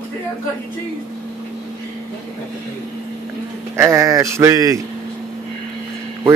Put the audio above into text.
Cut your cheese. Ashley.